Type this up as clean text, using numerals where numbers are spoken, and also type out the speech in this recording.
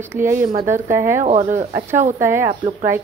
लिया, ये मदर का है और अच्छा होता है, आप लोग ट्राई।